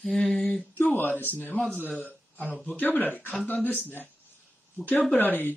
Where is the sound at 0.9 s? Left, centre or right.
Left.